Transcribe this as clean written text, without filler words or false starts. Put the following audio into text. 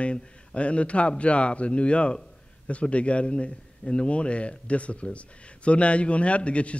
In the top jobs in New York, that's what they got in the want ad, disciplines. So now you're going to have to get you.